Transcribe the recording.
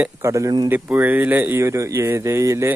കടലുണ്ടിപ്പുഴയിലെ ഈ ഒരു ഏരിയയിലെ